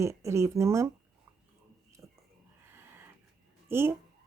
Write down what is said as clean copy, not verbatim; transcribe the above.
Рівними. І